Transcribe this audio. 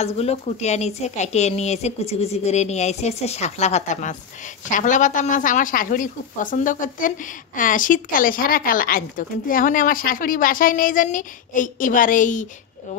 মাছগুলো কুটিয়ে নিয়েছে, কাটিয়ে নিয়েছে, কুচি কুচি করে নিয়ে এসে হচ্ছে শাপলা পাতা মাছ। শাপলা পাতা মাছ আমার শাশুড়ি খুব পছন্দ করতেন, শীতকালে সারা কাল আনতো, কিন্তু এখন আমার শাশুড়ি বাসায় নেই জন্যে এবারে এই।